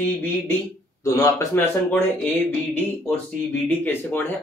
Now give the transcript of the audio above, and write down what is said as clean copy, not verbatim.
CBD दोनों आपस में आसन्न कोण है, ABD और CBD कैसे कोण है?